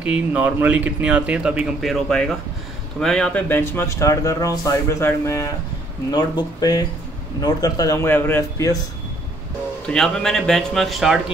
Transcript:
कि नॉर्मली कितने आते हैं, तभी कंपेयर हो पाएगा। तो मैं यहाँ पे बेंचमार्क स्टार्ट कर रहा हूँ। Side by side मैं नोटबुक पे नोट करता जाऊँगा एवरेज FPS। तो यहाँ पे मैंने बेंचमार्क स्टार्ट।